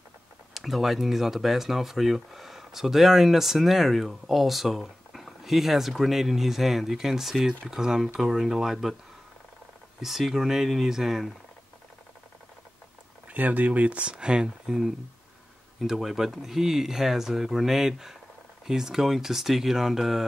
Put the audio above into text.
The lightning is not the best now for you. So they are in a scenario also. He has a grenade in his hand. You can't see it because I'm covering the light, but you see grenade in his hand. You have the elite's hand in the way, but he has a grenade. He's going to stick it on the